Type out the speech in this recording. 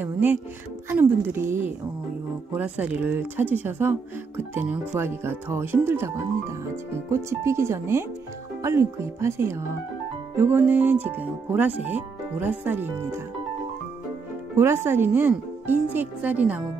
때문에 많은 분들이 이 보라싸리를 찾으셔서 그때는 구하기가 더 힘들다고 합니다. 지금 꽃이 피기 전에 얼른 구입하세요. 요거는 지금 보라색 보라싸리입니다. 보라싸리는 흰색 쌀이 나무.